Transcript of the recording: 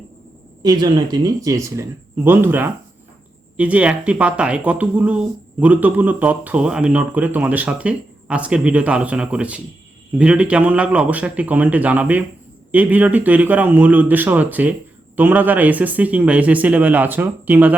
এই জন্যই তিনি চেয়েছিলেন। বন্ধুরা, এই যে একটি পাতায় কতগুলো গুরুত্বপূর্ণ তথ্য আমি নোট করে তোমাদের সাথে আজকের ভিডিওতে আলোচনা করেছি। ভিডিওটি কেমন লাগলো অবশ্যই একটি কমেন্টে জানাবে। এই ভিডিওটি তৈরি করার মূল উদ্দেশ্য হচ্ছে, তোমরা যারা এসএসসি কিংবা এসএসসি লেভেলে আছো কিংবা